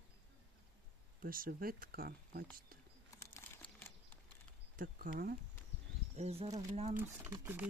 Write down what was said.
Пише витка, бачите. Така. Зараз гляну, скільки.